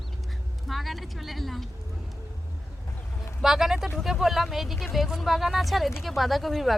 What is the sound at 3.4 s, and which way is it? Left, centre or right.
Speech, centre.